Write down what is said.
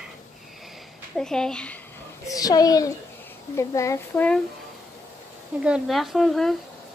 Okay, let's show you the bathroom. You go to the bathroom, huh?